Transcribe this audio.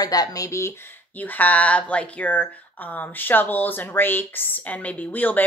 That maybe you have like your shovels and rakes and maybe wheelbarrows.